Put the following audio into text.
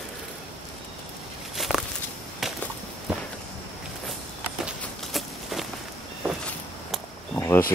Well, this